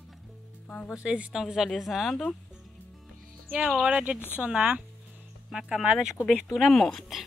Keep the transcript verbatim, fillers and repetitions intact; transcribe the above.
Como vocês estão visualizando. E é hora de adicionar uma camada de cobertura morta.